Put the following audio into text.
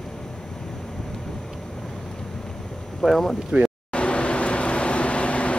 Baie maar die twee.